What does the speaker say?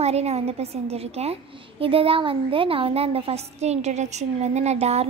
மாதிரி நான் வந்து இப்போ செஞ்சுருக்கேன். இதை தான் வந்து நான் வந்து அந்த ஃபஸ்ட்டு இன்ட்ரடக்ஷனில் வந்து நான் டார்க்.